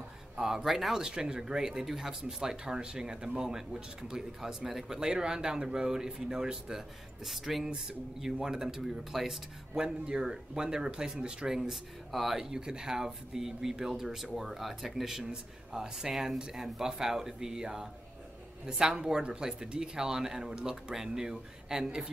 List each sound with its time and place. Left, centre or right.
0.4 s speech: centre
0.7 s speech: centre
1.0 s speech: centre
2.2 s speech: right
7.2 s speech: centre
9.8 s speech: centre
11.7 s speech: centre